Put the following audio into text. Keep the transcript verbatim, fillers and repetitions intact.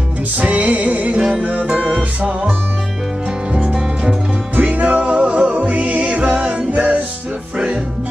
And sing another song. We know even best of friends.